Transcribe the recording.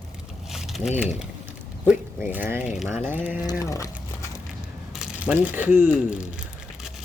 นี่ อุ้ยนี่ไง มาแล้ว มันคือ